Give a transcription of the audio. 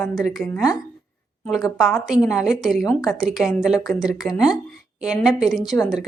வந்திருக்குங்க. உங்களுக்கு பார்த்தீங்கனாலே தெரியும் கத்திரிக்காய் எந்தளவுக்கு வந்திருக்குன்னு. எண்ணெய் பிரிஞ்சு வந்திருக்கு.